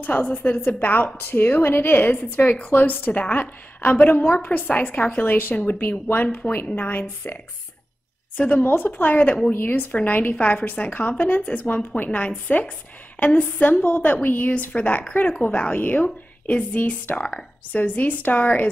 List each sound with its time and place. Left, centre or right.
0.0 s a woman's voice: left
8.4 s a woman's voice: left
8.6 s a woman's voice: left